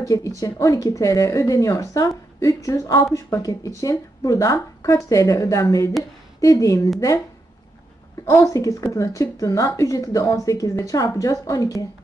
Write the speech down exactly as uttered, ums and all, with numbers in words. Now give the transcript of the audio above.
Paket için on iki T L ödeniyorsa üç yüz altmış paket için buradan kaç T L ödenmelidir dediğimizde on sekiz katına çıktığından ücreti de on sekiz ile çarpacağız. on iki.